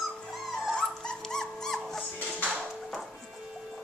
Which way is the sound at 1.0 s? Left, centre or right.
Centre.